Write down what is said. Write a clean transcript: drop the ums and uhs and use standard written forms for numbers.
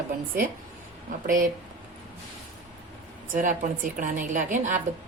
બનશે. આપણે જરા પણ ચીકણા નહીં લાગે ને આ.